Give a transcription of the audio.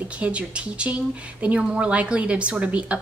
The kids you're teaching, then you're more likely to sort of be up.